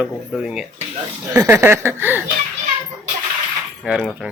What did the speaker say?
கூப்பிடுவீங்க. யாருங்க ஃப்ரெண்ட்ஸ்.